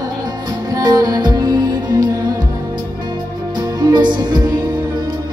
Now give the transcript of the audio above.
Kahit na masakit.